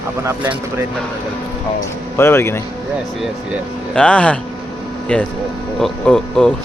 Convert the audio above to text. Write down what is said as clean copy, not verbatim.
आपण आपल्या यांचा प्रयत्न करतो. हो. बरोबर की नाही? Yes. हा, येस, ओ ओ ओ.